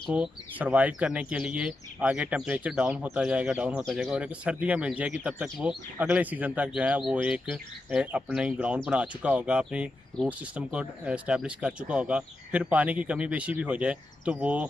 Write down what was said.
को सर्वाइव करने के लिए आगे टेम्परेचर डाउन होता जाएगा, डाउन होता जाएगा और एक सर्दियाँ मिल जाएगी, तब तक वो अगले सीज़न तक जो है वो एक अपने ग्राउंड बना चुका होगा, अपनी रूट सिस्टम को इस्टेब्लिश कर चुका होगा। फिर पानी की कमी बेशी भी हो जाए तो वो।